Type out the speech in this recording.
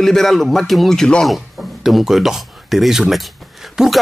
Libéral, Macky mu ngi ci loolu te mu ngi koy dox te réussir na ci. Pourquoi?